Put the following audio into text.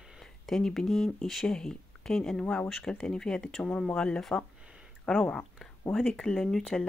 ثاني بنين يشهي. كاين أنواع وأشكال ثاني في هذه التمور المغلفه روعه. وهذيك النوتيلا.